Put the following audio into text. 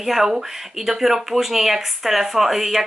Materiału i dopiero później jak